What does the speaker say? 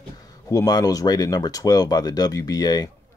Haumono is rated number 12 by the WBA.